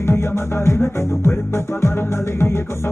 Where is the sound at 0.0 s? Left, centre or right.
Left.